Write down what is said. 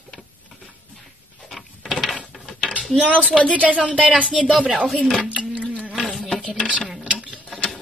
No, słodycze są teraz niedobre, ohydne. Jakie pyszne.